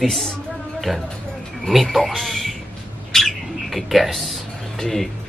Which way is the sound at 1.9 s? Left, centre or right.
Centre.